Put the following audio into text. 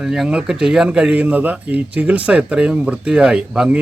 ഞങ്ങൾക്ക് ചെയ്യാൻ കഴിയുന്നത് ഈ ചികിത്സ എത്രയും വൃത്തിയായി ഭംഗി.